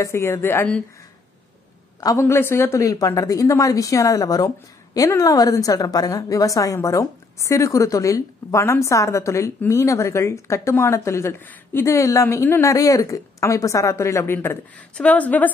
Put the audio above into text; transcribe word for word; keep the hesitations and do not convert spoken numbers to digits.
செய்யறது அண்ட் அவங்களே சுய தொழில் பண்றது, இந்த மாதிரி விஷயம்லாம் அதுல வரும். என்னென்னலாம் வருதுன்னு சொல்றேன் பாருங்க. விவசாயம் வரும், சிறு குறு தொழில், வனம் சார்ந்த தொழில், மீனவர்கள், கட்டுமான தொழில்கள், இது எல்லாமே இன்னும் நிறைய இருக்கு அமைப்பு சாரா தொழில் அப்படின்றது. விவசாய.